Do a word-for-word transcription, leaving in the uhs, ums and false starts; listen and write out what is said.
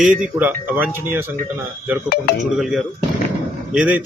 ఏది కూడా అవాంఛనీయ సంఘటన జరగకుండా చూడగలిగారు. ఏదైతే.